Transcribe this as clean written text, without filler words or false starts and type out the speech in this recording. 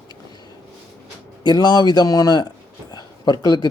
எல்லா விதமான பற்களுக்கு.